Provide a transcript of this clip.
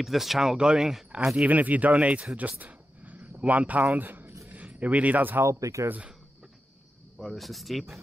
This channel going, and even if you donate just £1, it really does help because, well, this is steep.